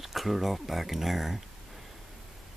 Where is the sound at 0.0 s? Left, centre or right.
Centre.